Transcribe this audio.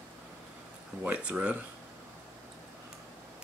White thread.